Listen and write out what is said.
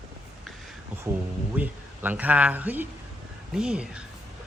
โอ้โห หลังคา เฮ้ย นี่